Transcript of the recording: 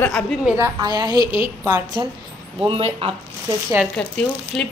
अभी मेरा आया है एक पार्सल, वो मैं आपसे शेयर करती हूँ।